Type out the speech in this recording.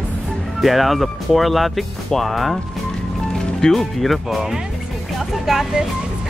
Yeah, that was a Pour la Victoire. Beautiful. And we also got this. It's